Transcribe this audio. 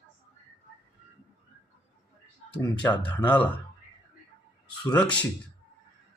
तुमच्या धनाला सुरक्षित.